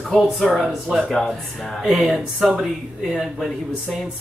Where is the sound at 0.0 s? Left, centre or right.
Centre.